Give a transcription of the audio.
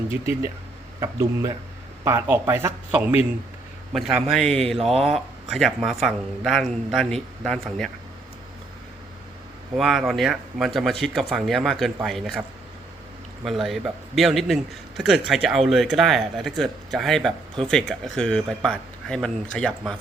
ยึดติดเนี่ยกับดุมเนี่ยปาดออกไปสัก 2 มิล มันจะทำให้ล้อขยับมาฝั่งด้านนี้ด้านฝั่งเนี้ย เพราะว่าตอนนี้มันจะมาชิดกับฝั่งเนี้ยมากเกินไปนะครับ มันเลยแบบเบี้ยวนิดนึง ถ้าเกิดใครจะเอาเลยก็ได้อะแต่ถ้าเกิดจะให้แบบ perfect อะก็คือไปปาดให้มันขยับมา